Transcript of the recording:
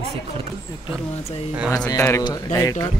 Khadka actor, उहाँ चाहिँ director. Director.